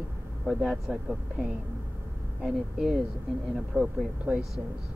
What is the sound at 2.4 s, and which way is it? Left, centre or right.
Speech, centre.